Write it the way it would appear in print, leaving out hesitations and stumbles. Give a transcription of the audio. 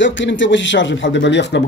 كاين اللي ما تيبغيش يشارجي، بحال دابا اليخت.